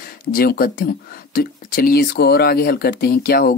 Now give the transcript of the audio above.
ज्यों का त्यों। तो चलिए इसको और आगे हल करते हैं, क्या होगा।